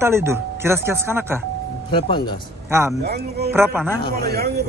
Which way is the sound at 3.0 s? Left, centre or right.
Right.